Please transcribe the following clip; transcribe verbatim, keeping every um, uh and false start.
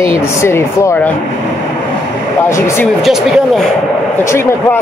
Dade City, Florida. Uh, as you can see, we've just begun the, the treatment process.